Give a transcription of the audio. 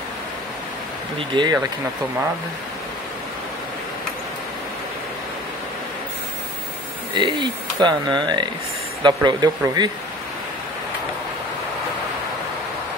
Liguei ela aqui na tomada. Eita, nice. Deu pra ouvir?